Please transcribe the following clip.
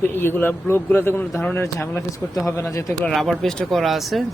ইয়েগুলো ব্লকগুলোতে কোনো ধরনের ঝামেলা ফেস করতে হবে না, যেহেতু এগুলো রাবার পেস্টে করা আছে।